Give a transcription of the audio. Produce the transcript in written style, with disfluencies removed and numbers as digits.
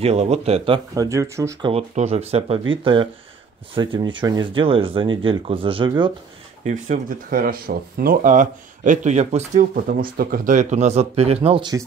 Дело вот это, а девчушка вот тоже вся побитая. С этим ничего не сделаешь, за недельку заживет, и все будет хорошо. Ну, а эту я пустил, потому что когда эту назад перегнал, чистить.